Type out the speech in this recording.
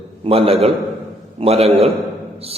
മലകൾ, മരങ്ങൾ.